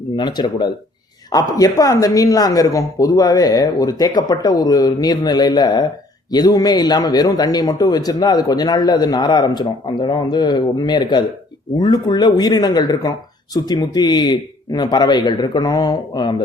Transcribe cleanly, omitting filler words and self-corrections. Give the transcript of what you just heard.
நினைச்சிடக்கூடாது. எப்ப அந்த மீன்லாம் அங்க இருக்கும்? பொதுவாகவே ஒரு தேக்கப்பட்ட ஒரு நீர்நிலையில எதுவுமே இல்லாம வெறும் தண்ணி மட்டும் வச்சிருந்தா அது கொஞ்ச நாள்ல அது நார ஆரம்பிச்சிடும். அந்த இடம் வந்து ஒண்ணுமே இருக்காது. உள்ளுக்குள்ள உயிரினங்கள் இருக்கணும், சுத்தி முத்தி பறவைகள் இருக்கணும், அந்த